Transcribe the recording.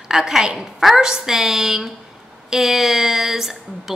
Okay, first thing is